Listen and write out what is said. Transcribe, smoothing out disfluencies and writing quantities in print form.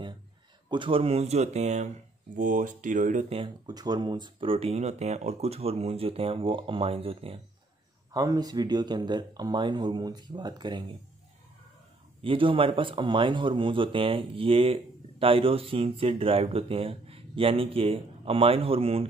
हैं। कुछ हार्मोन्स जो होते हैं वो स्टीरॉयड होते हैं, कुछ हार्मोन्स प्रोटीन होते हैं और कुछ हार्मोन्स जो होते हैं वो अमाइंस होते हैं। हम इस वीडियो के अंदर अमाइन हार्मोन्स की बात करेंगे। ये जो हमारे पास अमाइन हार्मोन्स होते हैं ये टायरोसिन से डिराइव्ड होते हैं, यानी कि अमाइन हार्मोन।